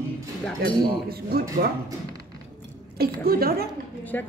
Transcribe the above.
Gabi. It's good, ba? It's good, oder? Sehr.